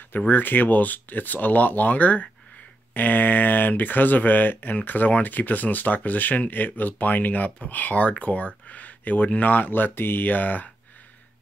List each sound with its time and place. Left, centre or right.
0.3 s speech: left